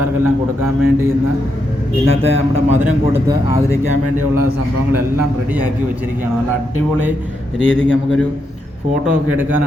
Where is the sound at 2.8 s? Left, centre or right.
Centre.